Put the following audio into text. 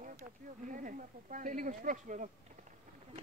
Το οποίο βλέπουμε από πάνω. Θέλει λίγο σπρώξιμο εδώ.